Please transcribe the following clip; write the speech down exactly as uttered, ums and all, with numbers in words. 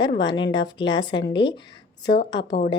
One and half glass అండి. So ఆ powder.